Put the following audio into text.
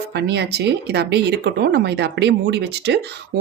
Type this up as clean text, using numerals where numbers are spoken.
பண்ணியாச்சு. இது அப்படியே இருக்கட்டும். நம்ம இதை அப்படியே மூடி வச்சுட்டு.